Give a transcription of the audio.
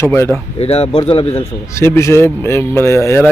সভা এটা? এটা বড়জলা বিধানসভা। সে বিষয়ে মানে এর।